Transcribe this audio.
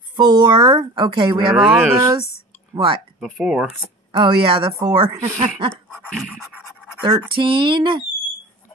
4. Okay, we have all those. What? The 4. Oh, yeah, the 4. 13.